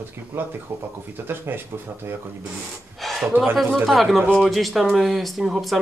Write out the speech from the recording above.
Od kilku lat tych chłopaków i to też miałeś wpływ na to, jak oni byli kształtowani. No na pewno tak, no bo gdzieś tam z tymi chłopcami.